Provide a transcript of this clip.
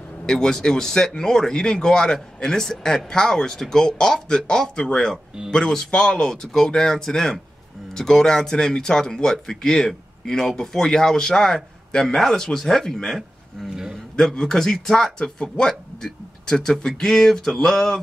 It was set in order. He didn't go out of, and this had powers to go off the rail, but it was followed to go down to them. To go down to them, he taught them what? Forgive. You know, before Yahawashi, that malice was heavy, man. Because he taught to for what? To forgive, to love.